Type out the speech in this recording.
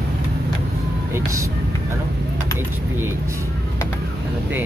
H, ano? HPH. Ano to eh?